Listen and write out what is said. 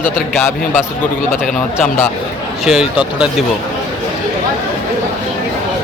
জাতের গাভী বাছুর গরুগুলো বেচা কেনা হচ্ছে, আমরা সেই তথ্যটা দিব।